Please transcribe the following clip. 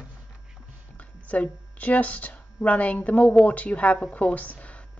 So just running, the more water you have, of course,